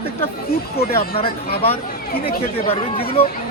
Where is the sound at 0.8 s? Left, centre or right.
Left.